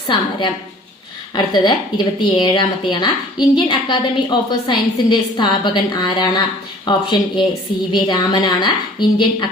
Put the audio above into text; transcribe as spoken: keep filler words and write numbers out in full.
സമരം. അടുത്തത് ഇരുപത്തിയേഴാമത്തെയാണ്. Indian academy of സയൻസിന്റെ സ്ഥാപകൻ ആരാണ്? Option A C V രാമനാണ്. Indian.